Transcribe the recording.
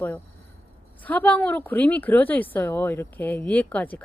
사방으로 그림이 그려져 있어요. 이렇게 위에까지.